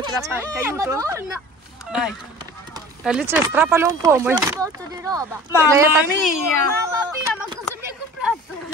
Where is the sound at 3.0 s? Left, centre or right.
Centre.